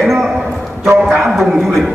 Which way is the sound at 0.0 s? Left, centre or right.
Centre.